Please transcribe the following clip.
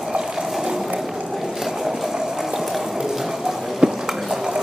(no speech)